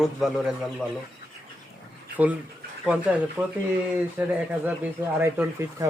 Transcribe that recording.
Growth ভালো, result ভালো। ফুল 50 প্রতি 1000 পিসে 2.5 টন ফিড খাওয়া।